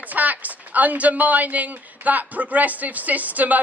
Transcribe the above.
Tax undermining that progressive system.